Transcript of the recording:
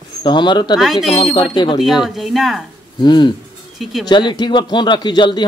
तो हमारो तो देखे के मन करते बड़िए। जाई ना। ठीक है। चलिए ठीक बा, फोन रखी जल्दी।